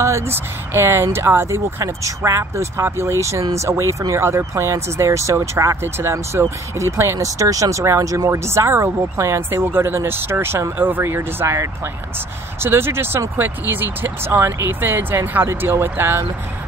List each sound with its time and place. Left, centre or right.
0.0 s speech: right
6.3 s speech: right
7.2 s speech: right